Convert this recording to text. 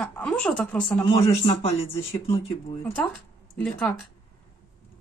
А можно так просто на палец? Можешь на палец защипнуть, и будет. Вот так? Или как?